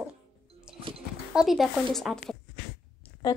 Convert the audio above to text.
I'll be back when this ad finishes.